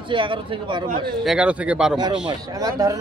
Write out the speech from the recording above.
11 থেকে 12 মাস। 11 থেকে 12 মাস। 12 মাস আমার ধারণা।